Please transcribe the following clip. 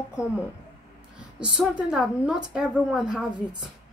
Common. Something that not everyone have it.